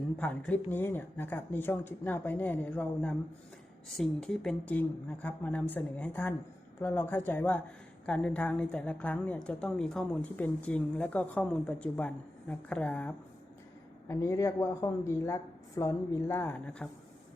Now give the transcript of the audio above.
ผ่านคลิปนี้เนี่ยนะครับในช่องทริปหน้าไปแน่เนี่ยเรานำ สิ่งที่เป็นจริงนะครับ มานำเสนอให้ท่าน เพราะเราเข้าใจว่าการเดินทางในแต่ละครั้งเนี่ยจะต้องมีข้อมูลที่เป็นจริง และก็ข้อมูลปัจจุบันนะครับ อันนี้เรียกว่าห้อง Deluxe Front Villa นะครับ